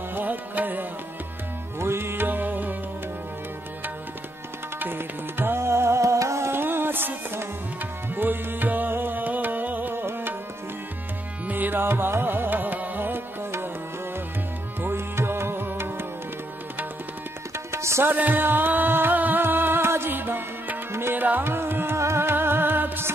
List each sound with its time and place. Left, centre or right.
0.1 s music: right
1.8 s music: right
4.7 s tabla: right
6.5 s music: right
11.4 s music: right
14.8 s music: right
17.6 s tabla: right
18.0 s music: right
21.9 s music: right